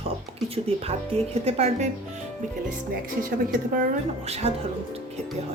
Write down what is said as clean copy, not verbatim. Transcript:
সব কিছু দিয়ে ভাত দিয়ে খেতে পারবেন, বিকেলে স্ন্যাক্স হিসাবে খেতে পারবেন, অসাধারণ খেতে হয়।